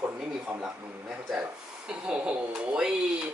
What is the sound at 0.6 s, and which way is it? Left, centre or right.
A man's voice, centre.